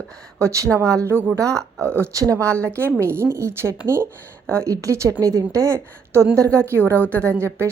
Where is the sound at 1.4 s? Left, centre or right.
Right.